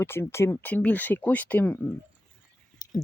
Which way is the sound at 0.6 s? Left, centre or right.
Left.